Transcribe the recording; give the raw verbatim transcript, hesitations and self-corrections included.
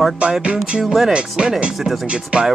By Ubuntu Linux. Linux, it doesn't get spyware.